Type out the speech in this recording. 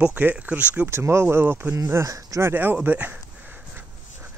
Bucket, could have scooped a molehill up and dried it out a bit.